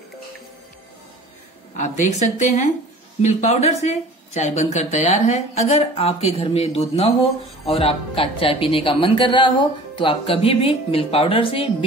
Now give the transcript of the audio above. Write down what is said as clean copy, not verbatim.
आप देख सकते हैं मिल्क पाउडर से चाय बनकर तैयार है। अगर आपके घर में दूध न हो और आपका चाय पीने का मन कर रहा हो तो आप कभी भी मिल्क पाउडर से।